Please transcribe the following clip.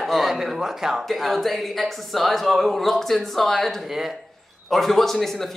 Yeah, a bit of a workout. Get your daily exercise while we're all locked inside. Yeah. Or if you're watching this in the